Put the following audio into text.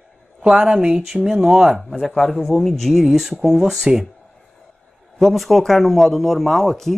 Claramente menor, mas é claro que eu vou medir isso com você. Vamos colocar no modo normal aqui.